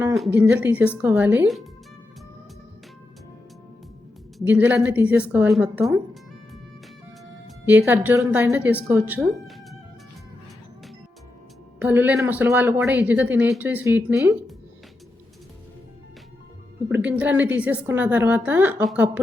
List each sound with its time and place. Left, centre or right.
0.0 s speech: centre
4.4 s speech: centre
7.4 s speech: centre
11.8 s speech: centre
16.9 s speech: centre